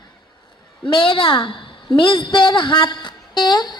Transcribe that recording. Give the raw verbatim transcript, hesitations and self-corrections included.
মেয়েরা মিসদের হাতে।